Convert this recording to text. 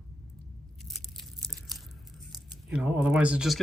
You know, otherwise it just